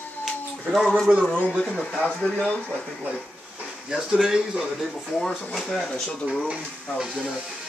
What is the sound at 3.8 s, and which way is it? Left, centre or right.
Speech, centre.